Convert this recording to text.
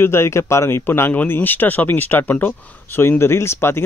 தான் இருக்க பாருங்கள். இப்போ நாங்கள் வந்து Insta shopping start பண்ணிட்டோம். ஸோ இந்த ரீல்ஸ் பார்த்தீங்கன்னா.